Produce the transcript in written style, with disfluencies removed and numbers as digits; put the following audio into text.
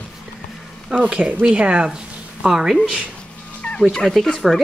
Okay, we have orange, which I think is Fergus.